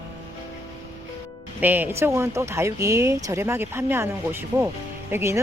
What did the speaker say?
네, 이쪽은 또 다육이 저렴하게 판매하는 곳이고 여기는.